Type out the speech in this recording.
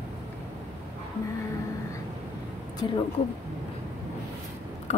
Nah, jerukku.